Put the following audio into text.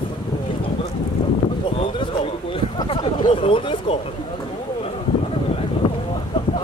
本当ですか。本当ですか。